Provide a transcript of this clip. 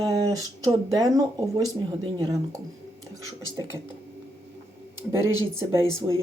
Щоденно о 8 годині ранку. Так що ось таке то. Бережіть себе і своїх.